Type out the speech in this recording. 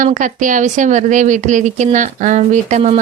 നമുക്ക് അത്യാവശ്യം വെറുതെ വീട്ടിലിരിക്കുന്ന വീട്ടമ്മ.